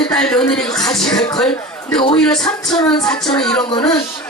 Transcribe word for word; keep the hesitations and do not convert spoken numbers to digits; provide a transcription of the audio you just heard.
딸 며느리가 가져갈걸. 근데 오히려 삼천 원, 사천 원 이런 거는.